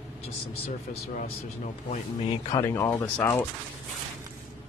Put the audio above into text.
Just some surface rust. There's no point in me cutting all this out.